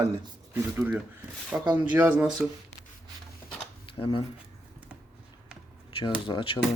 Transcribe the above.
Gibi duruyor. Bakalım cihaz nasıl? Hemen cihazı açalım.